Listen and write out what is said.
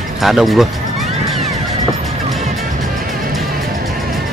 Khá đông luôn.